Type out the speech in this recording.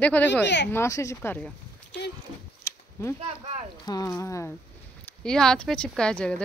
देखो देखो, मौसी चिपका रही है। हाँ है, ये हाथ पे चिपकाया जाएगा।